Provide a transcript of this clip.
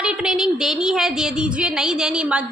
Training देनी है दे दीजिए, नहीं देनी मत।